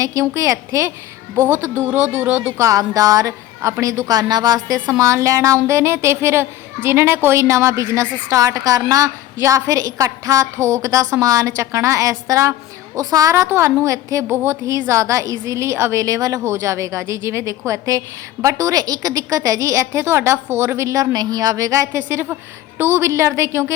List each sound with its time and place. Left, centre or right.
0.0 s a woman's voice: right
1.5 s speech: right
2.6 s a woman's voice: right
13.3 s a woman's voice: right
14.3 s a woman's voice: right